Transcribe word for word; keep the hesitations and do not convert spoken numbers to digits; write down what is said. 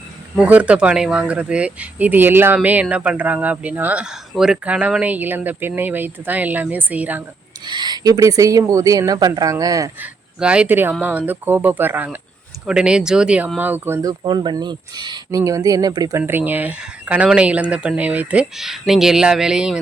முகூர்த்த பானை வாங்குறது, இது எல்லாமே என்ன பண்ணுறாங்க அப்படின்னா ஒரு கணவனை இழந்த பெண்ணை வைத்து தான் எல்லாமே செய்கிறாங்க. இப்படி செய்யும்போது என்ன பண்ணுறாங்க, காயத்ரி அம்மா வந்து கோபப்படுறாங்க. உடனே ஜோதி அம்மாவுக்கு வந்து ஃபோன் பண்ணி, நீங்கள் வந்து என்ன இப்படி பண்ணுறீங்க, கணவனை இழந்த பெண்ணை வைத்து நீங்கள் எல்லா வேலையும்.